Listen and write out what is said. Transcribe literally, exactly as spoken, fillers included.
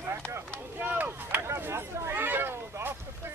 Back up. Back up. Off the field. Off the field.